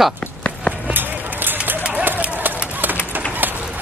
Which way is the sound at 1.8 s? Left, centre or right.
Right.